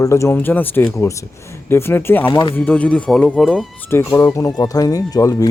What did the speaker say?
জলটা জমছে না, স্টে করছে। ডেফিনেটলি আমার ভিডিও যদি ফলো করো, স্টে করার কোনো কথাই নেই, জল।